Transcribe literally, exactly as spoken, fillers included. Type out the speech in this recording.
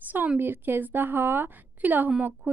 Son bir kez daha külahıma koyuyorum.